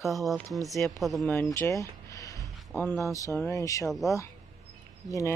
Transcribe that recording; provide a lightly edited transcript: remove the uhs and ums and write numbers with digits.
Kahvaltımızı yapalım önce. Ondan sonra inşallah yine.